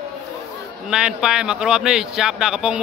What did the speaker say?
ណែនប៉ែមកគ្រាប់នេះចាប់ដាក់កំប៉ុង។